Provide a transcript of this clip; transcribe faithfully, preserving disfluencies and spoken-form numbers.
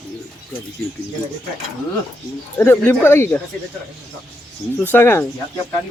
Buka bikin pintu. Ada boleh buka lagi ke? Susah kan? Tiap-tiap kali.